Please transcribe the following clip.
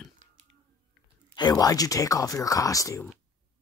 Hey, why'd you take off your costume?